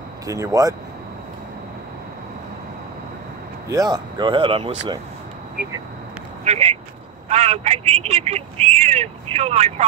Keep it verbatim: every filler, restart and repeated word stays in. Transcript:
Can you what? Yeah, go ahead. I'm listening. Okay. Uh, I think you confused two of my